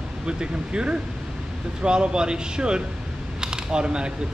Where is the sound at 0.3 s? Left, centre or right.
Right.